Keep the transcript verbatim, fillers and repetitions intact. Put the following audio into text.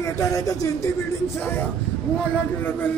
Letter है तो जयंती building से आया, वहाँ लेटर।